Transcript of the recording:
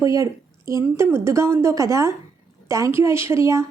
పోయాడు. ఎంత ముద్దుగా ఉందో కదా. Thank you Aishwarya.